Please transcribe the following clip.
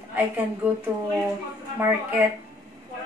I can go to market.